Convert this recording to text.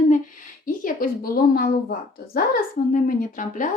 Їх якось було маловато. Зараз вони мені трапляються.